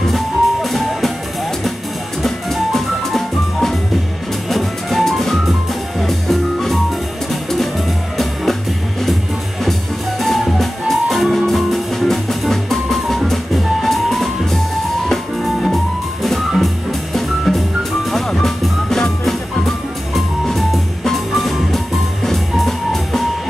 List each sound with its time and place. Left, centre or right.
0.1 s music: centre
2.2 s music: centre
9.7 s music: centre